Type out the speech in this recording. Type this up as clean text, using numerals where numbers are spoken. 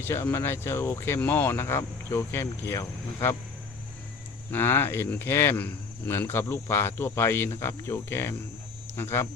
จะไม่ได้โชว์แค่หม้อนะครับ โชว์แค่มเกี่ยวนะครับ นะเอ็นแคมเหมือนกับลูกป่าทั่วไปนะครับ โชว์แคม นะครับ